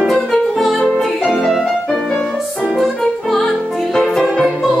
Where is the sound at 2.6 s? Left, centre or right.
Centre.